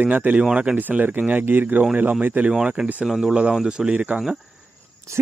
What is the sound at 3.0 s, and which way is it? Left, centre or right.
Speech, centre.